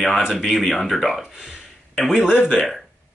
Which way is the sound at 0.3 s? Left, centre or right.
Centre.